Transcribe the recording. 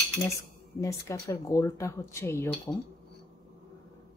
নেসক্যাফের গোলটা হচ্ছে এইরকম।